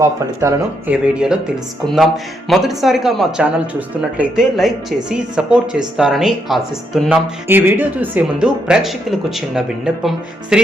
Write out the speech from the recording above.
ఫలితాలను ఈ వీడియోలో తెలుసుకుందాం. మొదటిసారిగా మా ఛానల్ చూస్తున్నట్లయితే లైక్ చేసి సపోర్ట్ చేస్తారని ఆశిస్తున్నాం. ఈ వీడియో చూసే ముందు ప్రేక్షకులకు చిన్న విన్నపం. శ్రీ